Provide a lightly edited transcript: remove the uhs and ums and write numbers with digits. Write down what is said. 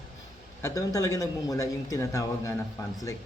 At doon talaga nagmumula yung tinatawag nga na conflict.